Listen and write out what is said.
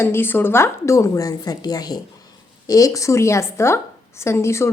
संधी सोडवा 2 गुणांसाठी आहे. एक सूर्यास्त, संधी.